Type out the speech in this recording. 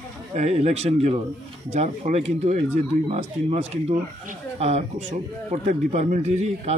Election গেল, যার ফলে কিন্তু এই যে 2 মাস 3 মাস কিন্তু প্রত্যেক ডিপার্টমেন্টেরই কাজ।